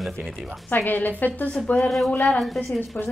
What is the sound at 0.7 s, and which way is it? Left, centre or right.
A woman's voice, left.